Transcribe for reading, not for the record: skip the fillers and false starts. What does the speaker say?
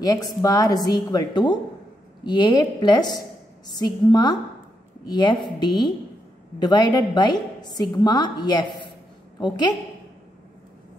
X bar is equal to A plus sigma FD divided by sigma F. Okay.